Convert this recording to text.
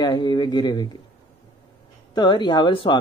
आहे वगैरे वगैरे. तर ह्यावर स्वामी.